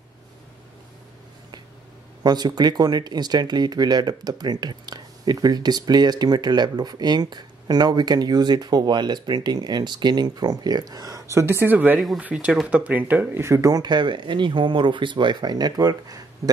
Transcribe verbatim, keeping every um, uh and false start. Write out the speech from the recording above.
Once you click on it, instantly it will add up the printer. It will display estimated level of ink, and now we can use it for wireless printing and scanning from here. So this is a very good feature of the printer. If you don't have any home or office Wi-Fi network,